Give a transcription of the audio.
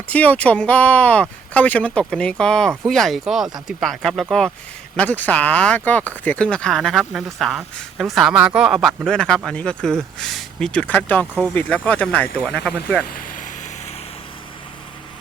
เที่ยวชมก็เข้าไปชมน้ำตกตัวนี้ก็ผู้ใหญ่ก็ 30 บาทครับ แล้วก็นักศึกษาก็เสียครึ่งราคานะครับ นักศึกษามาก็เอาบัตรมาด้วยนะครับ อันนี้ก็คือ มีจุดคัดกรองโควิด แล้วก็จำหน่ายตั๋วนะครับเพื่อนๆ